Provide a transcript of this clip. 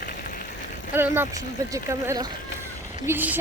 Ale naprzód będzie kamera. Widzicie?